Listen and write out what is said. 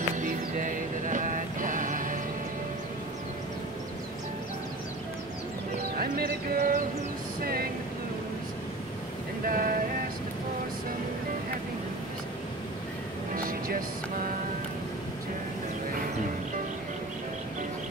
Be the day that I die. I met a girl who sang the blues, and I asked her for some happy news. She just smiled and turned away.